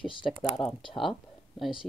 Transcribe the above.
You stick that on top. Now you see.